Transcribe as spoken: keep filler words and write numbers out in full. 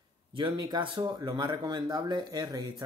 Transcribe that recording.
Yo en mi caso lo más recomendable es registrar.